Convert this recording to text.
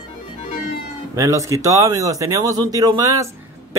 Me los quitó, amigos. Teníamos un tiro más.